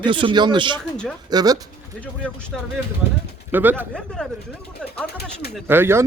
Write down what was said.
Yapıyorsun yanlış. Bırakınca Evet. Neco buraya kuşlar verdi bana. Evet. Ya hem beraber hem burada arkadaşımız ne? Yani.